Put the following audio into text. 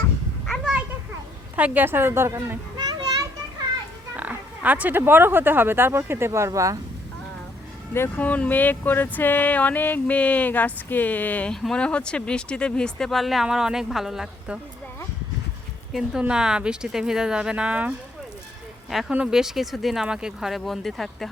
থাক, গ্যাসের দরকার নেই। আচ্ছা, এটা বড় হতে হবে, তারপর খেতে পারবা। দেখুন মেঘ করেছে, অনেক মেঘ আজকে। মনে হচ্ছে বৃষ্টিতে ভিজতে পারলে আমার অনেক ভালো লাগতো, কিন্তু না, বৃষ্টিতে ভেজা যাবে না। এখনো বেশ কিছুদিন আমাকে ঘরে বন্দি থাকতে।